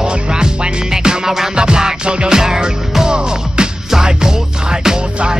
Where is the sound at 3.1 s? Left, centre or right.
Right.